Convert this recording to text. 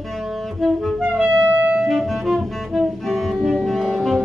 (no speech)